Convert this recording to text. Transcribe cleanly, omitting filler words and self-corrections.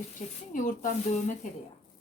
Seçeceksin. Yoğurttan dövme tereyağı.